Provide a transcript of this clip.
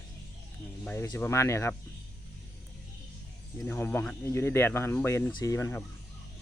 นี่ใบก็สิประมาณเนี้ครับ อยู่ในห่มวังหันอยู่ในแดดวังหันมันบ่เห็นสีมันครับ